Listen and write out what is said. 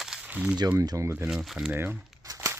2점 정도 되는 것 같네요.